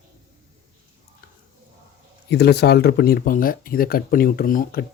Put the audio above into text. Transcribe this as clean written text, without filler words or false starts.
இதில் சால்டர் பண்ணியிருப்பாங்க. இதை கட் பண்ணி விட்டுறணும். கட்.